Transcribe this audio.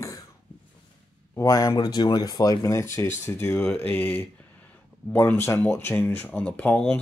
What I am going to do when I get 5 minutes is to do a 100% water change on the pond.